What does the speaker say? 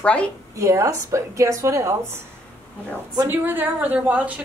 Right? Yes, but guess what else? What else? When you were there, were there wild chicken?